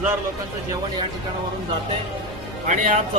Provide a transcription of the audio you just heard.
लोकांचं जेवण या ठिकाणावरून जाते आणि आज.